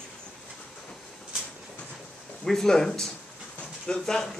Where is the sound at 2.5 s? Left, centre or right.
Centre.